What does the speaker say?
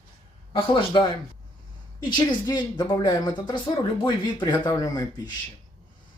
Охлаждаем. И через день добавляем этот раствор в любой вид приготовляемой пищи.